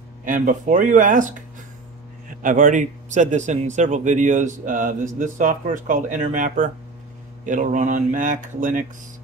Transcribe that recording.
And before you ask, I've already said this in several videos. This software is called Enermapper. It'll run on Mac, Linux.